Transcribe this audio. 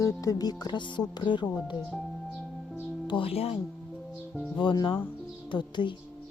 Тобі красу природи. Поглянь, вона то ти.